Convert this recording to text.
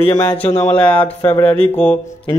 ये मैच होने वाला है 8 फरवरी को।